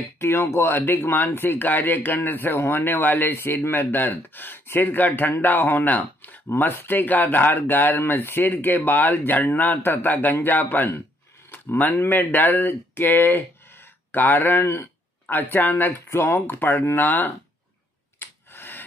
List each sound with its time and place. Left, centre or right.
0.2 s speech: left
8.0 s speech: left
18.2 s a sound: left